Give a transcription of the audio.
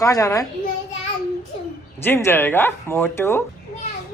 कहाँ जाना है? जिम जाएगा मोटू।